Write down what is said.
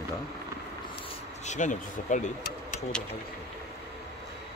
시간이 없어서 빨리 쳐보도록 하겠습니다.